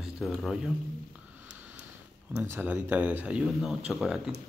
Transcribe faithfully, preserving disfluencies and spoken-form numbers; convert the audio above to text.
De rollo, una ensaladita de desayuno, chocolatito.